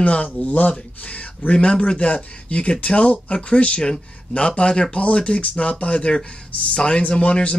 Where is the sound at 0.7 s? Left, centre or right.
Left.